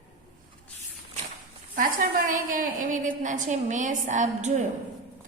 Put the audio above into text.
પાછળ પણ એક એવી રીતના છે, મેં સાપ જોયો.